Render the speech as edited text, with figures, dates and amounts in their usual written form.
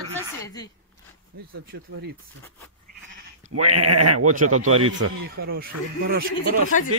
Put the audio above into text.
Соседей. Видите, там что творится. Вот что там творится. Какие хорошие. Вот барашки, Иди, проходи.